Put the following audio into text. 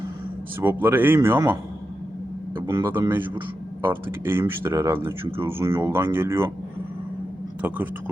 Sibopları eğmiyor ama bunda da mecbur artık eğmiştir herhalde. Çünkü uzun yoldan geliyor. Takır tukur.